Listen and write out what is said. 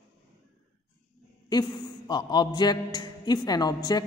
If an object